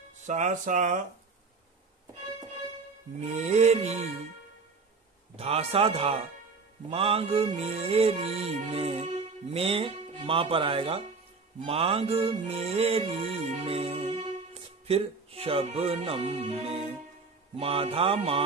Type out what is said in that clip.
सा सा मेरी, धा सा धा, मांग मेरी में माँ पर आएगा, मांग मेरी में, फिर शबनम में, माधा।